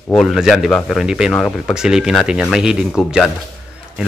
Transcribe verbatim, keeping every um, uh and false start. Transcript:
Wall na dyan, di ba? Pero hindi pa yun mga kapatid. Pag silipin natin yan, may hidden cube dyan.